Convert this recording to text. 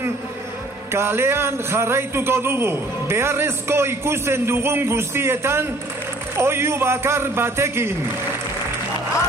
Kalean jarraituko dugu, beharrezko ikusten dugun guztietan, oihu bakar batekin.